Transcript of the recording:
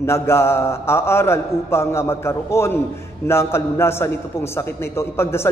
Nag-aaral upang magkaroon ng kalunasan ito pong sakit na ito. Ipagdasal.